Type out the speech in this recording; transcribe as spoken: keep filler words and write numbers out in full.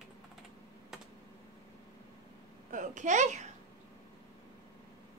Okay.